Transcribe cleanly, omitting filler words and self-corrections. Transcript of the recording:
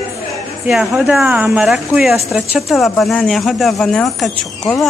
Jahoda, marakuja, stracciatella, banán, jahoda, vanilka, čokoláda.